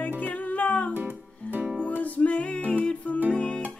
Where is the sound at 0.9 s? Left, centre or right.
Right.